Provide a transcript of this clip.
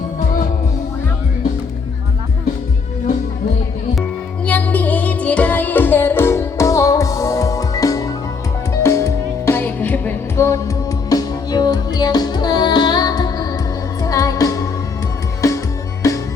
ยังดีที่ได้เริ่มต้น ไม่เคยเป็นคน อยู่เคียงข้างใจ